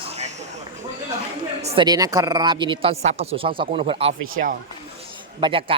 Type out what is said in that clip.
สวัสดีนะครับ ยินดีต้อนรับเข้าสู่ช่องซอกกุ้งนพล Official บรรยากาศ